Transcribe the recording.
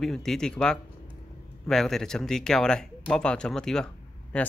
Bị một tí thì các bác về có thể là chấm tí keo vào đây, bóp vào chấm một tí vào. Nên là.